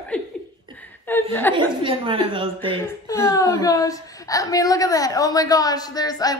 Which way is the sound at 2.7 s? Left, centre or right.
Centre.